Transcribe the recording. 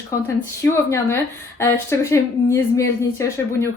Content siłowniany, z czego się niezmiernie cieszę, bo nie